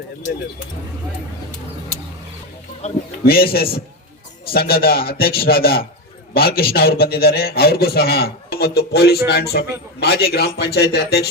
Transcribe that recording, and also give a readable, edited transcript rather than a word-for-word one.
VSS ಸಂಘದ ಅಧ್ಯಕ್ಷರಾದ ಬಾಲಕೃಷ್ಣ ಅವರು ಬಂದಿದ್ದಾರೆ, ಅವ್ರಿಗೂ ಸಹ. ಮತ್ತು ಪೊಲೀಸ್ ನಾರಾಯಣ ಸ್ವಾಮಿ, ಮಾಜಿ ಗ್ರಾಮ ಪಂಚಾಯತ್ ಅಧ್ಯಕ್ಷ.